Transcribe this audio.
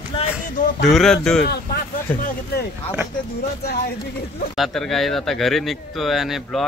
दूरच दूर. आता तर काय, आता घरी निघतोय आणि ब्लॉग.